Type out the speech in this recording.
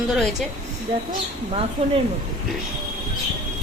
সুন্দর হয়েছে। দেখো মাখনের মতো।